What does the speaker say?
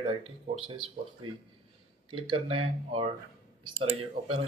IT courses for free click करना है और इस तरह ये ओपन हो।